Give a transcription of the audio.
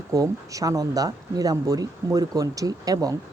কোম, সানন্দা, নীলাম্বরী, ময়ূরকণ্ঠী এবং